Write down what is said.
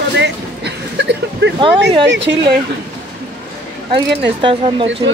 Ay, hay chile. Alguien está asando chile.